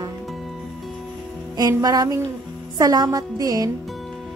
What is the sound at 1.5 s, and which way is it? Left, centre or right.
A woman's voice, right.